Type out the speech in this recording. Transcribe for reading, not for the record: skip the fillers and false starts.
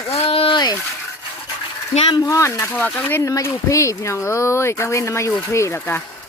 เอ้ย ยามฮ้อนนะ เพราะว่ากลางเว็นน่ะมาอยู่พี้พี่น้องเอ้ย กลางเว็นน่ะมาอยู่พี้ แล้วกะ